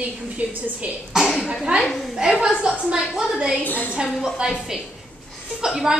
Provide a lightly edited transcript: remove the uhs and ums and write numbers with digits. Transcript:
Computers here, okay? But everyone's got to make one of these and tell me what they think. You've got your own.